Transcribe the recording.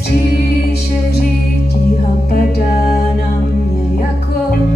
Příšeří tíha padá na mě jako.